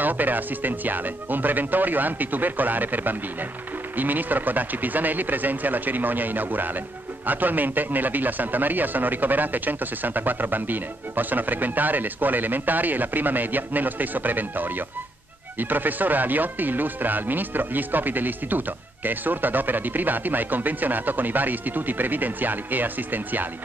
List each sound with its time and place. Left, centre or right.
0.0 s speech: right